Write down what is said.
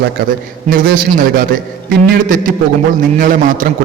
മനസ്സിലാക്കാതെ, നിർദ്ദേശങ്ങൾ നൽകാതെ പിന്നീട് തെറ്റിപ്പോകുമ്പോൾ നിങ്ങളെ മാത്രം.